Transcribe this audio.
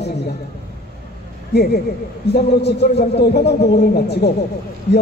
있습니다. 예, 이상으로 직거래 장터 현황 보고를 마치고.